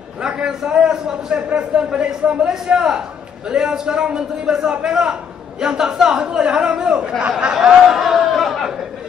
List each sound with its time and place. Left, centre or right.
0.7 s a man's voice: centre
7.5 s chatter: centre